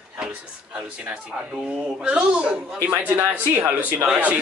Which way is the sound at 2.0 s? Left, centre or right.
Centre.